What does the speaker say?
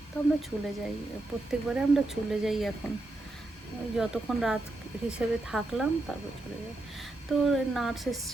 তো আমরা চলে যাই, প্রত্যেকবারে আমরা চলে যাই এখন। ওই যতক্ষণ রাত হিসেবে থাকলাম তারপর চলে যাই। তো নার্স এসছে।